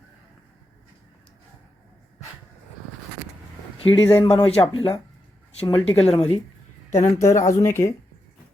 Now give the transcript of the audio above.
ही design बनवायची आपल्याला अशी मल्टी कलरमध्ये. त्यानंतर अजून एक आहे.